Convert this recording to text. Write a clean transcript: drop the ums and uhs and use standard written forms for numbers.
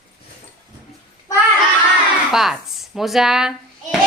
5. मोजा.